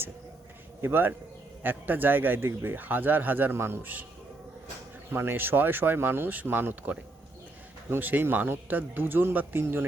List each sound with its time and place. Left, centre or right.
0.8 s speech: right
5.1 s speech: right